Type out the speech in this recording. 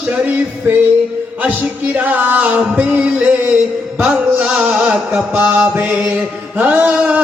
শরীফে আশিকিরা মিলে বাংলা কাঁপাবে। হ্যাঁ।